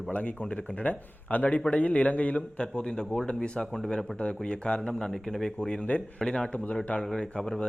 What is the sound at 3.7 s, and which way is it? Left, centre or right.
Speech, centre.